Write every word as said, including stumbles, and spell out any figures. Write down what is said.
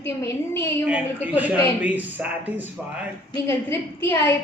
எண்ணெயையும் உங்களுக்கு You shall கொடுப்பேன். Be satisfied. நீங்கள் திருப்தியாய்.